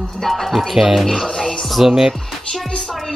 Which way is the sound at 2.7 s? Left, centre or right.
Centre.